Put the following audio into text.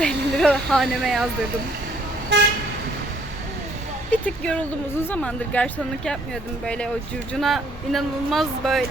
Lira haneme yazdırdım. Bir tık yoruldum. Uzun zamandır garsonluk yapmıyordum böyle o curcuna inanılmaz böyle.